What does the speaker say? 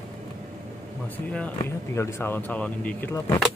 Masih ya tinggal disalon-salonin dikit lah Pak.